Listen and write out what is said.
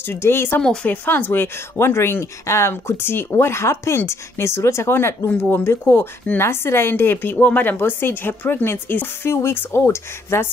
Today, some of her fans were wondering kuti what happened. Nezuro takaona dumbu hombe, ko nhasi raendepi? Well, Madam Boss said her pregnancy is a few weeks old. That's